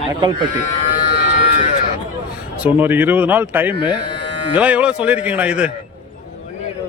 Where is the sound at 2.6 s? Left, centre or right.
Centre.